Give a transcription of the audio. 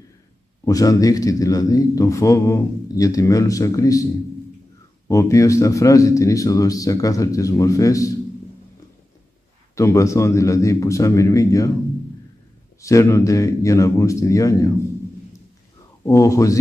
Ως σαν δείκτη δηλαδή τον φόβο για τη μέλουσα κρίση, ο οποίος θα φράζει την είσοδο στις ακάθαρτες μορφές των παθών δηλαδή που σαν μυρμήγκια σέρνονται για να μπουν στη διάνοια. Ο